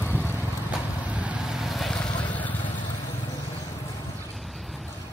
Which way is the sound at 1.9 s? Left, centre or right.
Centre.